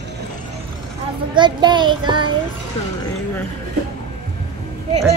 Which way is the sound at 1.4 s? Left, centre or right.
Centre.